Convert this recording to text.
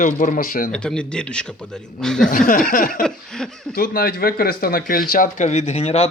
В бормашину. Это мне дедушка подарил. Да. Тут навіть використана крильчатка від генератора.